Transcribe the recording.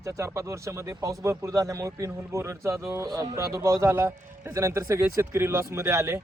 4-5 वर्षामध्ये पाऊस भरपूर झाल्यामुळे पिनहोल बोररचा जो प्रादुर्भाव झाला, त्याच्यानंतर सगळे शेतकरी लॉसमध्ये आले.